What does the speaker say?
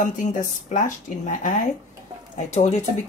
Something that splashed in my eye. I told you to be.